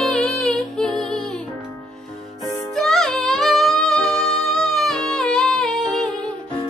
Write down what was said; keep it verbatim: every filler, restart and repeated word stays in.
Stay.